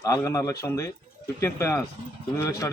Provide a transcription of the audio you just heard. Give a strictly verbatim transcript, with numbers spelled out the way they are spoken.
నాలుగున్నర లక్షలు ఉంది. ఫిఫ్టీన్త్ ఫైనాన్స్ తొమ్మిది లక్షల.